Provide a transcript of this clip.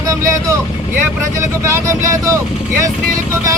లేదు, ఏ ప్రజలకు భేదం లేదు, ఏ స్త్రీలకు.